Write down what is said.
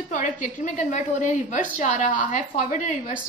Product reactant में convert हो रहे हैं, रिवर्स जा रहा है, forward and reverse.